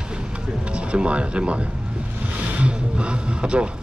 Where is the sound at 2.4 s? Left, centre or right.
Right.